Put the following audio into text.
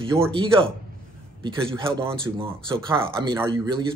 Your ego, because you held on too long. So Kyle, I mean, are you really as